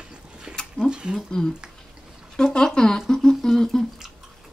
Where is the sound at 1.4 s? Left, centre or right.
Centre.